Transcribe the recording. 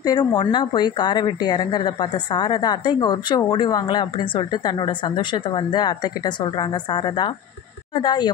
பேரும் ஒன்றா போய் காரை விட்டு இறங்குறத பார்த்த சாரதா, அத்தை இங்கே ஒரு நிமிஷம் ஓடிவாங்களே அப்படின்னு சொல்லிட்டு தன்னோட சந்தோஷத்தை வந்து அத்தை கிட்ட சொல்கிறாங்க சாரதா.